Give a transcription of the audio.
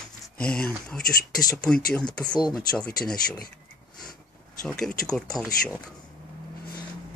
I was just disappointed on the performance of it initially. So I'll give it a good polish up.